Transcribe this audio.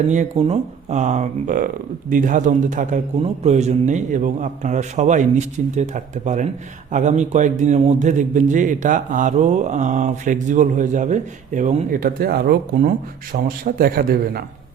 নিয়ে কোনো দ্বিধাদ্বন্দ্বে থাকার কোনো প্রয়োজন নেই এবং আপনারা সবাই নিশ্চিন্তে থাকতে পারেন। আগামী কয়েকদিনের মধ্যে দেখবেন যে এটা আরও ফ্লেক্সিবল হয়ে যাবে এবং এটাতে আরও কোনো সমস্যা দেখা দেবে না।